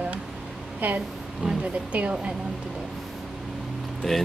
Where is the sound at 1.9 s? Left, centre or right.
Right.